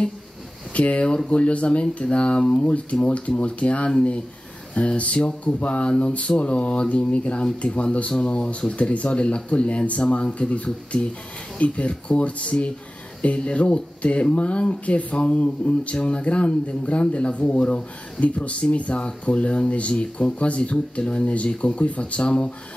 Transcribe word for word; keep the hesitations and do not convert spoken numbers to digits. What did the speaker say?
Che orgogliosamente da molti molti molti anni eh, si occupa non solo di migranti quando sono sul territorio dell'accoglienza, ma anche di tutti i percorsi e le rotte, ma anche fa un, un, c'è una grande, un grande lavoro di prossimità con le O N G, con quasi tutte le O N G con cui facciamo.